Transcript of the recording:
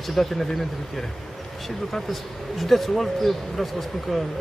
Decedate în evenimente rutiere. Și deocamdată județul Olt, vreau să vă spun că